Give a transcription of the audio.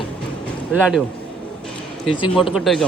എല്ലാടിയോ തിരിച്ചിങ്ങോട്ട് കിട്ടുമോ?